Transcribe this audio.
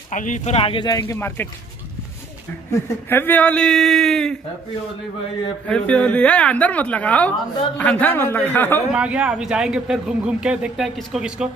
अभी थोड़ा आगे जाएंगे market. Happy Holi, happy Holi भाई, हैप्पी होली। अंदर मत लगाओ, अंदर मत लगाओ। आ गया, अभी जाएंगे फिर घूम घूम के देखते हैं किसको किसको।